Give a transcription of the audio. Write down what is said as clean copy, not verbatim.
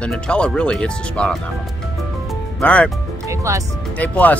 The Nutella really hits the spot on that one. All right. A plus. A plus.